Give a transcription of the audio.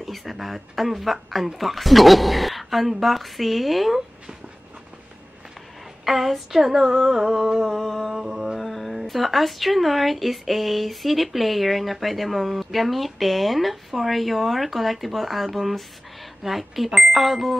Is about unboxing Astronoid. So, Astronoid is a CD player na pwede mong gamitin for your collectible albums like K-pop albums.